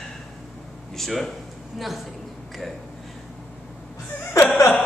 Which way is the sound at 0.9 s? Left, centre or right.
Centre.